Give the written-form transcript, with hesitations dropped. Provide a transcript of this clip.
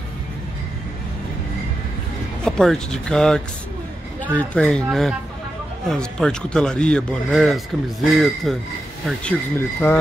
A parte de caques, que aí tem, né, as partes de cutelaria, bonés, camiseta, artigos militares.